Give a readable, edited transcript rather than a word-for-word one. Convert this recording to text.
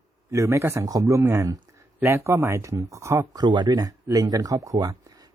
หรือไม่ก็สังคมร่วมงาน และก็หมายถึงครอบครัวด้วยนะ เล็งกันครอบครัว